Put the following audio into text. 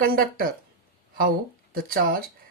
conductor. How the charge